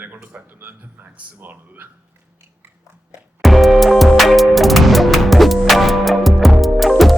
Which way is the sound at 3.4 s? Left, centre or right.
Centre.